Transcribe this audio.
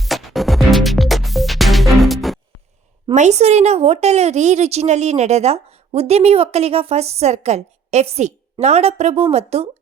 ಮೈಸೂರಿನ ಹೋಟೆಲ್ ರುಚಿನಲ್ಲಿ ನಡೆದ ಉದ್ಯಮಿ ಒಕ್ಕಲಿಗ first circle FC ನಾಡಪ್ರಭು ಮತ್ತು.